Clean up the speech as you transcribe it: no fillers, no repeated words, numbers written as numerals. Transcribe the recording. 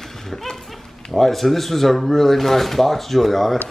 All right, so this was a really nice box, Juliana.